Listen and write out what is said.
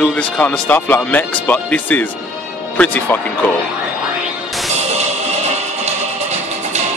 All this kind of stuff like mechs, but this is pretty fucking cool.